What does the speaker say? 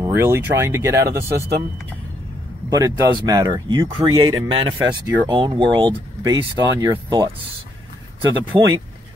Really trying to get out of the system. But it does matter. You create and manifest your own world based on your thoughts. To the point